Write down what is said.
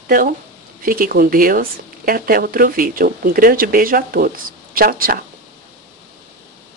Então, fiquem com Deus e até outro vídeo. Um grande beijo a todos. Tchau, tchau.